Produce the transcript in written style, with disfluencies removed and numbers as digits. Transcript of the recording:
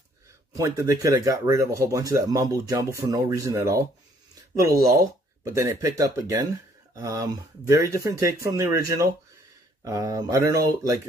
Point that they could have got rid of a whole bunch of that mumbo jumbo for no reason at all. Little lull, but then it picked up again. Very different take from the original. I don't know, like,